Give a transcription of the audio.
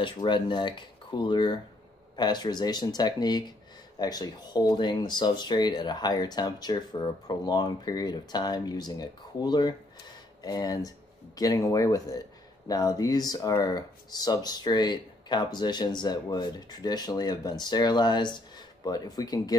Redneck cooler pasteurization technique, actually holding the substrate at a higher temperature for a prolonged period of time using a cooler and getting away with it. Now, these are substrate compositions that would traditionally have been sterilized, but if we can get